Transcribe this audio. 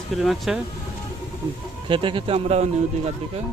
Ice cream আছে, খেতে খেতে আমরা নিউ দীঘার দিকে।